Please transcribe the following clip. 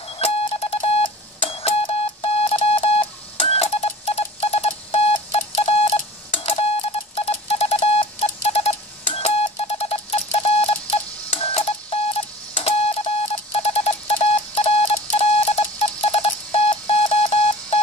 (no speech)